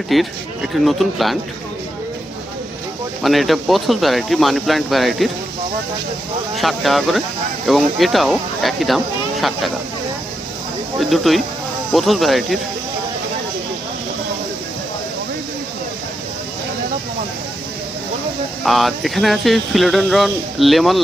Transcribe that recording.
ভ্যারাইটির একটি নতুন প্লান্ট, মানে এটা pothos variety, money plant ভ্যারাইটির, 60 টাকা করে, এবং এটাও একই দাম 60 টাকা। এই দুটোই পোথস ভ্যারাইটির। আর এখানে আছে ফিলোডেন্ড্রন লেমন।